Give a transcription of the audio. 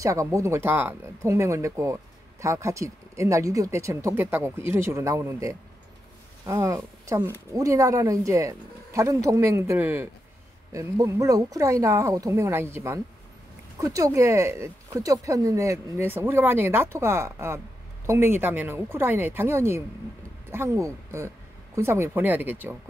러시아가 모든 걸 다 동맹을 맺고 다 같이 옛날 6.25 때처럼 돕겠다고 이런 식으로 나오는데, 참 우리나라는 이제 다른 동맹들, 뭐 물론 우크라이나하고 동맹은 아니지만 그쪽 편에서 우리가 만약에 나토가 동맹이다면은 우크라이나에 당연히 한국 군사무기를 보내야 되겠죠.